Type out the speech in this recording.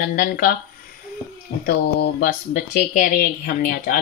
London का। तो बस बच्चे कह रहे हैं कि हमने आज।